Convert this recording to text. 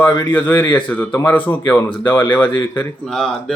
આ વિડીયો જોઈ રહ્યા છે તો તમારું શું કહેવાનું છે? દવા લેવા જેવી ખરી? હા.